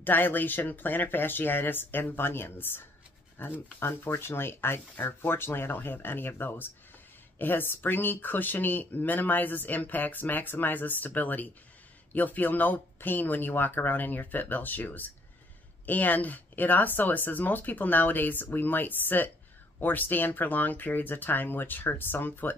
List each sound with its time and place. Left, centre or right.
0.0 s speech: left